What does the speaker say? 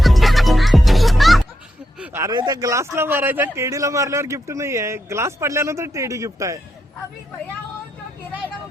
अरे, त्या ग्लासला मारायचा, टेडीला मारल्यावर गिफ्ट नाही आहे. ग्लास पडल्यानंतर टेडी गिफ्ट आहे. अभी भैया, वो जो गिरा है ना, वो.